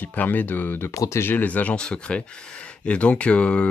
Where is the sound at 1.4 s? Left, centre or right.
Left.